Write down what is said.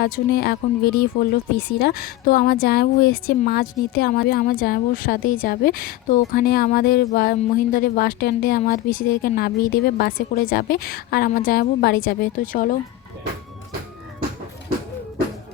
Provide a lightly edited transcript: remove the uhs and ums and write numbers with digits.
গাজনে এখন বেরিয়ে পড়লো পিসিরা। তো আমার জামাইবাবু এসছে মাছ নিতে, আমার জামাইবাবুর সাথেই যাবে। তো ওখানে আমাদের মহিন্দরের বাস স্ট্যান্ডে আমার পিসিদেরকে নামিয়ে দেবে, বাসে করে যাবে, আর আমার জামাইবাবু বাড়ি যাবে। তো চলো।